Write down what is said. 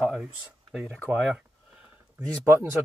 Cutouts that you require. These buttons are